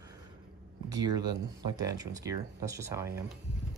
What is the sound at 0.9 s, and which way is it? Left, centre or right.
Speech, centre.